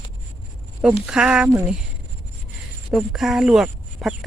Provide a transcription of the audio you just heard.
ต้มข่ามื้อนี้ ต้มข่าลวกผักก